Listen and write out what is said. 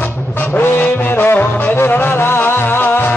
Primero me dieron a la.